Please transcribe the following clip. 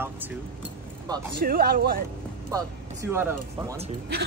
About 2. About 2 out of what? About 2 out of 1. 2.